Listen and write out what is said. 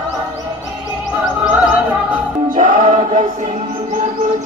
Punjab Sindh.